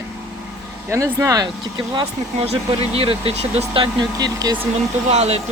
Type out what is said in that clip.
Я не знаю, тільки власник може перевірити, чи достатню кількість змонтували.